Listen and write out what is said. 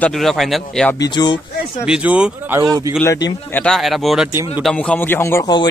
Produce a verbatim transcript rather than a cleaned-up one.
দুটা দুটা ফাইনেল। এয়া বিজু বিজু আৰু বিগুলাৰ টীম এটা, এটা বৰোদাৰ টীম, দুটা মুখামুখি সংঘৰ্ষ হ'ব।